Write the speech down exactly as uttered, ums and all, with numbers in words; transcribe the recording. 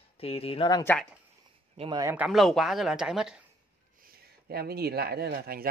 Thì thì nó đang chạy, nhưng mà em cắm lâu quá rồi là nó cháy mất. Thì em mới nhìn lại đây là thành ra.